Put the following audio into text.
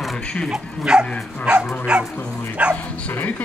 Šį kūrinį aš grojau ponui Sireika.